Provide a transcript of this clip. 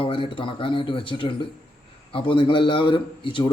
ആവാനായിട്ട് തണുക്കാനായിട്ട് വെച്ചിട്ടുണ്ട്. അപ്പോൾ നിങ്ങളെല്ലാവരും ഈ ചൂട്.